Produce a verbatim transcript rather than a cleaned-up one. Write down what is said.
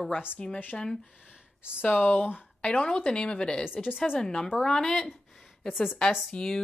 A rescue mission. So I don't know what the name of it is. It just has a number on it. It says S U.